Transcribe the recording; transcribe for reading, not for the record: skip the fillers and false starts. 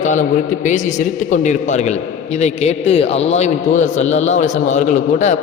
காலம் குறித்து பேசி சிரித்து கொண்டிருப்பார்கள். இதை கேட்டு அல்லாஹ்வின் தூதர் ஸல்லல்லாஹு அலைஹி வஸல்லம் அவர்கள் கூட